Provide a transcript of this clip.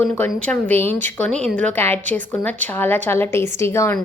కొంచెం వేయించుకొని ఇందులోకి యాడ్ చేసుకున్న చాలా చాలా టేస్టీగా ఉంటుంది.